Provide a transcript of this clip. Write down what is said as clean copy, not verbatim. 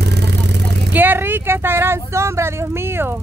Qué rica esta gran sombra, Dios mío.